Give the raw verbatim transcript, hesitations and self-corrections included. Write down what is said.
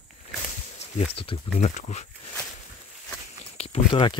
Jest tu tych budyneczków. Półtora.